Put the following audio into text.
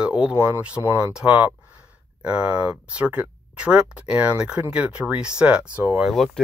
The old one, which is the one on top, circuit tripped and they couldn't get it to reset. So I looked